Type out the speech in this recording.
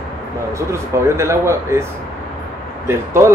Para nosotros el Pabellón del Agua es de todas